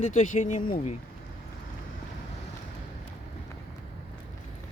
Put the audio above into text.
To się nie mówi.